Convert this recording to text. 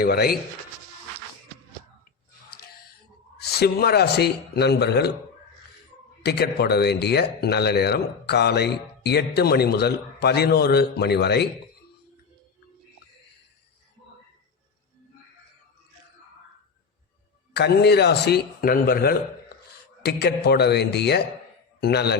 வரை. சிம்மராசி நண்பர்கள் டிக்கெட் போட வேண்டிய நல்ல நேரம் காலை 8 மணி முதல் 11 மணி வரை. கன்னிராசி நண்பர்கள் டிக்கெட் போட வேண்டிய நல்ல